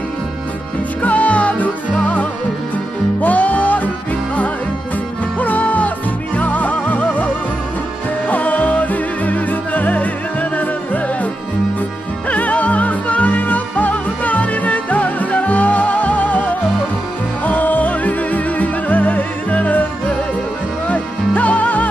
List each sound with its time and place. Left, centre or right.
1.0 s music: left
3.2 s music: left
5.4 s music: left
8.3 s music: left
12.3 s music: left